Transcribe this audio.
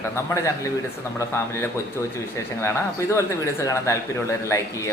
നമ്മുടെ ചാനലിലെ വീഡിയോസ് നമ്മുടെ ഫാമിലിയിലെ കൊച്ചു കൊച്ചു വിശേഷങ്ങളാണ്. അപ്പോൾ ഇതുപോലത്തെ വീഡിയോസ് കാണാൻ താല്പര്യമുള്ളവർ ലൈക്ക് ചെയ്യുക.